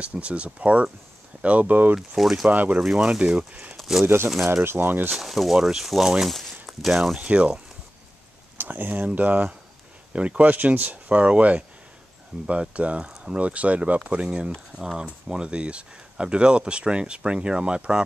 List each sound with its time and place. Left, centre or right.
0.0 s speech: right
2.0 s speech: centre
2.5 s speech: right
2.8 s speech: centre
4.0 s speech: right
5.1 s speech: centre
7.2 s speech: right
8.5 s speech: right; by 18.0 s centre